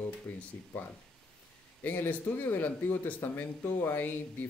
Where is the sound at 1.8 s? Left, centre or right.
Left.